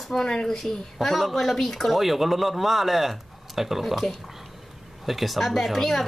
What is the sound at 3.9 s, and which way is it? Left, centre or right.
Speech, centre.